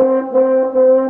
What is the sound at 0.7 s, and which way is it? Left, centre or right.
French horn, centre.